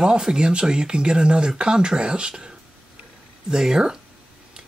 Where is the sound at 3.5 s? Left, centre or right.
Centre.